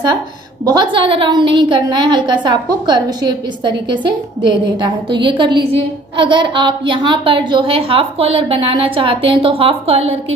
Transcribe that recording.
बहुत ज़्यादा राउंड नहीं करना है, हल्का सा आपको कर्व शेप इस तरीके से दे देना है। तो ये कर लीजिए। अगर आप यहाँ पर जो है हाफ कॉलर बनाना चाहते हैं तो हाफ कॉलर के